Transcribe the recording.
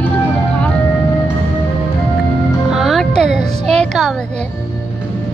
ஆட்டது ஷேக் ஆகுது.